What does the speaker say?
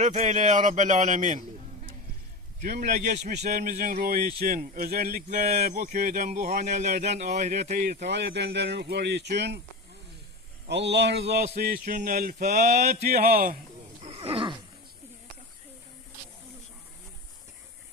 Eyle ya Rabbel Alemin. Cümle geçmişlerimizin ruhu için, özellikle bu köyden, bu hanelerden ahirete irtihal edenlerin ruhları için, Allah rızası için El Fatiha.